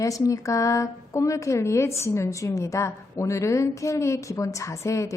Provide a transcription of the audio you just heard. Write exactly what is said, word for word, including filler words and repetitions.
안녕하십니까. 꽃물켈리의 진은주입니다. 오늘은 켈리의 기본 자세에